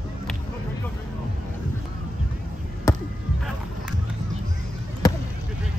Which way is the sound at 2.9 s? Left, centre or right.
Centre.